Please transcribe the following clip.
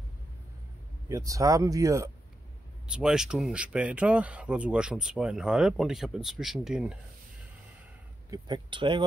Jetzt haben wir 2 Stunden später oder sogar schon zweieinhalb und ich habe inzwischen den Gepäckträger.